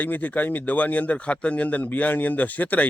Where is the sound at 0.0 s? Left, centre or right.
Left.